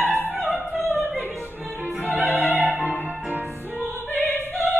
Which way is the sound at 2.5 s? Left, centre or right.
Right.